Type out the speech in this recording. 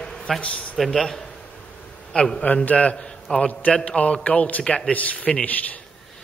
Thanks, Linda. Oh, and our goal to get this finished.